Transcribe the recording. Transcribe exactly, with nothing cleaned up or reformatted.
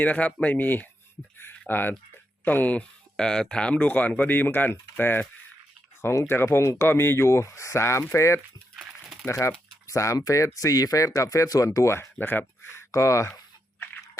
นะครับไม่มี อ่าต้องเออถามดูก่อนก็ดีเหมือนกัน แต่ ของจักรพงศ์ก็มีอยู่สามเฟส นะครับสามเฟสสี่เฟสกับเฟสส่วนตัวนะครับ ก็